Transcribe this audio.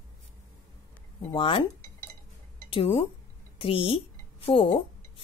1, 2, 3, 4,